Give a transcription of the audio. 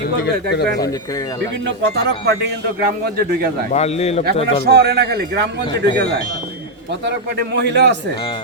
দেখবেন বিভিন্ন প্রতারক পার্টি কিন্তু গ্রামগঞ্জে ঢুকে যায়, এখন আর শহরে না খালি গ্রামগঞ্জে ঢুকে যায়। প্রতারক পার্টি মহিলা আছে।